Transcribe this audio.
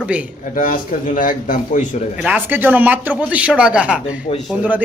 এটা আজকের জন্য একদম 2500 টাকা। এটা আজকের জন্য মাত্র 2500 টাকা। একদম 2500। বন্ধুরা।